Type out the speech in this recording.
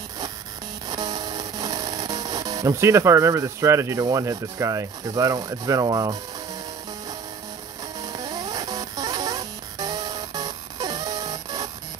I'm seeing if I remember the strategy to one-hit this guy, because I don't, it's been a while.